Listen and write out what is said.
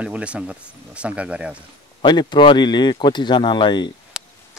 उसले शङ्का गरे छ। अहिले प्रहरीले कतिजनालाई?